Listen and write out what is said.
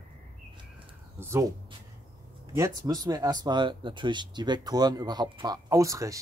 So, jetzt müssen wir erstmal natürlich die Vektoren überhaupt mal ausrechnen.